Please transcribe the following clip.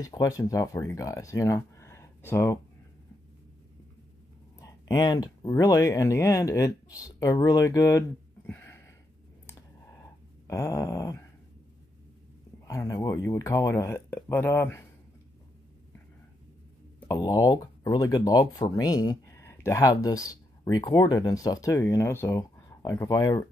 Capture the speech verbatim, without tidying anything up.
Questions out for you guys, you know. So, and really, in the end, it's a really good, uh, I don't know what you would call it, a, but, uh, a log, a really good log for me to have this recorded and stuff too, you know. So, like, if I ever,